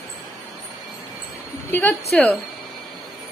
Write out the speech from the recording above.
কি করছো?